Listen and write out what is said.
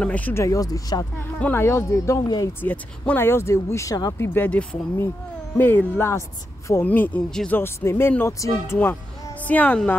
My children just dey shout. Mona just dey, don't wear it yet. Mona just dey wish am happy birthday for me. May it last for me in Jesus' name. May nothing do am. See am na.